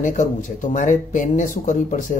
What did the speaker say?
કરવું છે, તો મારે પેનને શું કરવી પડશે?